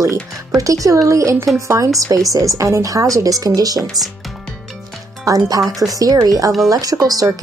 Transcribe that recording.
Particularly in confined spaces and in hazardous conditions. Unpack the theory of electrical circuits.